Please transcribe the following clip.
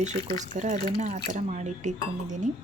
ಉದ್ದೇಶಕ್ಕೋಸ್ಕರ ಅದನ್ನು ಆ ಥರ ಮಾಡಿಟ್ಟಿಟ್ಕೊಂಡಿದ್ದೀನಿ.